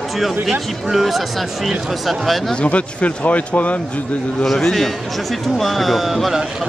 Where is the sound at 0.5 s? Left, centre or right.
Centre.